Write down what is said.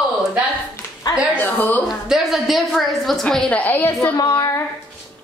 That's there's a difference between an ASMR.